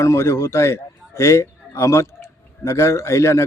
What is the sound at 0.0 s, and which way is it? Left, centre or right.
A man's voice, left.